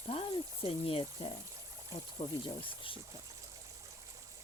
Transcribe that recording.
Palce nie te, odpowiedział skrzypek.